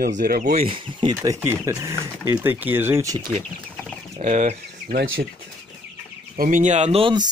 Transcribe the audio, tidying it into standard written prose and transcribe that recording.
Зверобой и такие живчики. Значит, у меня анонс.